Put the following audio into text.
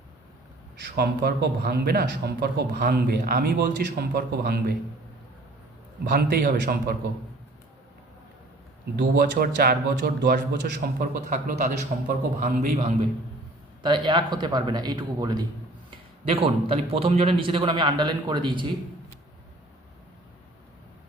সম্পর্ক ভাঙবে না, সম্পর্ক ভাঙবে। আমি বলছি সম্পর্ক ভাঙবে, ভাঙতেই হবে সম্পর্ক। 2 বছর, 4 বছর, 10 বছর সম্পর্ক থাকলেও তাদের সম্পর্ক ভাঙবেই ভাঙবে, তারা এক হতে পারবে না, এইটুকু বলে দিই। দেখুন তাহলে প্রথম জনের নিচে দেখুন আমি আন্ডারলাইন করে দিয়েছি।